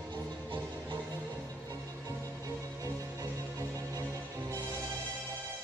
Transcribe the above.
(no speech)